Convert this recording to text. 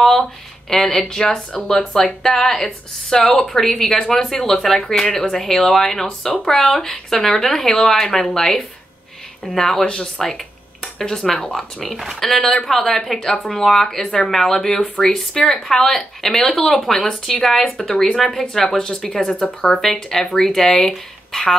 And it just looks like that. It's so pretty. If you guys want to see the look that I created, it was a halo eye, and I was so proud because I've never done a halo eye in my life. And that was just like, it just meant a lot to me. And another palette that I picked up from Lorac is their Malibu Free Spirit palette. It may look a little pointless to you guys, but the reason I picked it up was just because it's a perfect everyday palette.